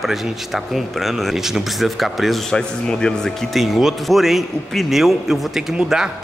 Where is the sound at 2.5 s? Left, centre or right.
Centre.